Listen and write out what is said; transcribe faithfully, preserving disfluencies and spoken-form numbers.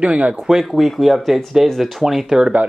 Doing a quick weekly update. Today is the twenty-third, about